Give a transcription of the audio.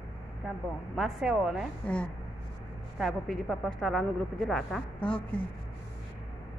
Tá bom. Maceió, né? É. Tá, vou pedir pra postar lá no grupo de lá, tá? Tá ok.